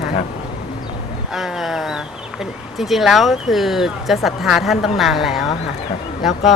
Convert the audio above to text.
ครับ เป็นจริงๆแล้วก็คือจะศรัทธาท่านตั้งนานแล้วค่ะ ครับ แล้วก็